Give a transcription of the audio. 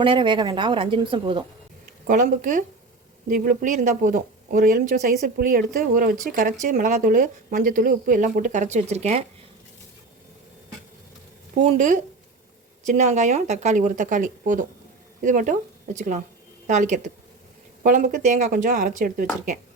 நேரம் வேக வேண்டாம், ஒரு 5 நிமிஷம் போதும். குழம்புக்கு இந்த இவ்வளோ புளி இருந்தால் போதும். ஒரு எலுமிச்சம் சைஸு புளி எடுத்து ஊற வச்சு கரைச்சி மிளகாத்தூள், மஞ்சத்தூள், உப்பு எல்லாம் போட்டு கரைச்சி வச்சுருக்கேன். பூண்டு, சின்ன வெங்காயம், தக்காளி, ஒரு தக்காளி போதும். இது மட்டும் வச்சுக்கலாம் தாளிக்கிறதுக்கு. குழம்புக்கு தேங்காய் கொஞ்சம் அரைச்சி எடுத்து வச்சுருக்கேன்.